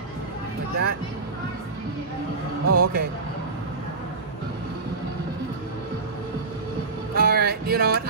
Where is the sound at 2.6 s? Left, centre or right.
Right.